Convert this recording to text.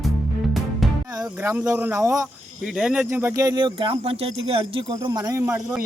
ಗ್ರಾಮದವರು ನಾವು ಈ ಡ್ರೈನೇಜಿನ ಬಗ್ಗೆ ಇಲ್ಲಿ ಗ್ರಾಮ ಪಂಚಾಯತಿಗೆ ಅರ್ಜಿ ಕೊಟ್ಟರು, ಮನವಿ ಮಾಡಿದ್ರು.